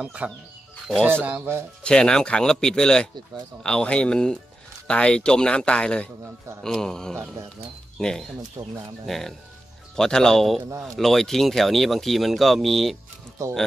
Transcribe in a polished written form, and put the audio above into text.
ำขัง อ๋อ แช่น้ำไว้ แช่น้ำขังแล้วปิดไว้เลย ปิดไว้สอง เอาให้มันตายจมน้ำตายเลย จมน้ำตาย อืม ตากแดดนะ เนี่ย ให้มันจมน้ำไป เนี่ยเพราะถ้าเรา มันจะเน่า โรยทิ้งแถวนี้บางทีมันก็มี มันโต